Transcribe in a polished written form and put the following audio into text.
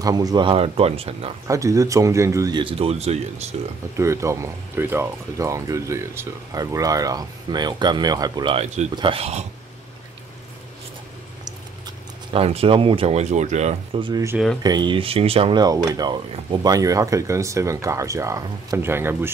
看不出来它的断层啊，它其实中间就是也是都是这颜色，它对得到吗？对到，可是好像就是这颜色，还不赖啦。没有干，没有还不赖，这不太好。那你吃到目前为止，我觉得都是一些便宜辛香料的味道而已。我本来以为它可以跟 Seven 尬一下，看起来应该不行。